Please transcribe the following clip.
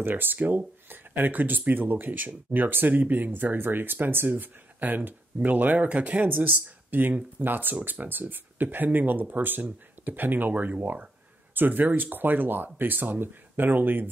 Their skill, and it could just be the location. New York City being very, very expensive and Middle America, Kansas being not so expensive, depending on the person, depending on where you are. So it varies quite a lot based on not only